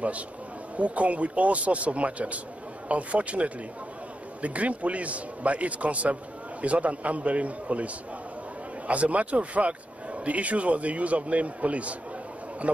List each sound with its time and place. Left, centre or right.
0.7 s a man's voice: right